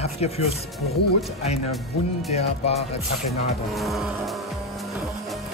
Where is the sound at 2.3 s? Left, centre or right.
Left.